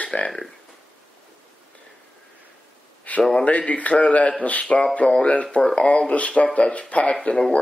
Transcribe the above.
Standard. So when they declare that and stopped all import, all the stuff that's packed in the